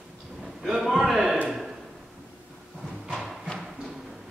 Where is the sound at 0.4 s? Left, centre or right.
Centre.